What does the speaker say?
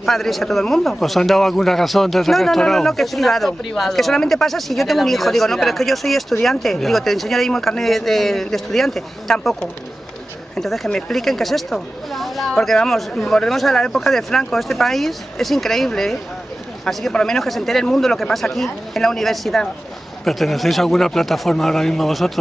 Padres y a todo el mundo. ¿Os han dado alguna razón desde el No, no, no, no, no, que es privado. Que solamente pasa si yo tengo un hijo. Digo, no, pero es que yo soy estudiante. Digo, te enseño ahora mismo el carnet de estudiante. Tampoco. Entonces, que me expliquen qué es esto. Porque vamos, volvemos a la época de Franco. Este país es increíble, ¿eh? Así que por lo menos que se entere el mundo lo que pasa aquí, en la universidad. ¿Pertenecéis a alguna plataforma ahora mismo vosotros?